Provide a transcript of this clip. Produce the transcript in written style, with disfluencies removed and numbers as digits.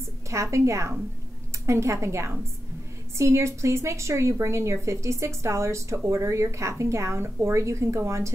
Cap and gown and cap and gowns. Seniors, please make sure you bring in your $56 to order your cap and gown, or you can go on to